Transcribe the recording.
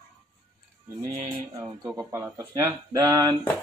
Ini untuk kepala tosnya. Dan